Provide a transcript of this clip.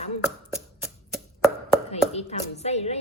ใครที่ทำไส้ไร